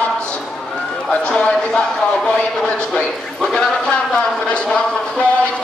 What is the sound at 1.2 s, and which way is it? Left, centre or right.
A man's voice, centre.